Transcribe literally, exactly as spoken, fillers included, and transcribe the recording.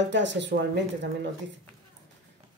Sexualmente también nos dice.